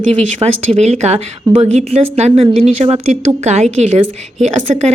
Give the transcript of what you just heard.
विश्वास ठेवेल का? बघितलंस ना नंदिनीच्या बाबतीत तू काय केलंस? हे असं.